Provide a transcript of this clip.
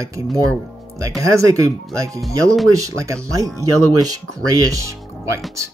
Like a more, like it has like a yellowish, like a light yellowish grayish white.